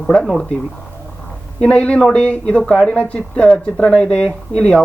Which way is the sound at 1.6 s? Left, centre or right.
Centre.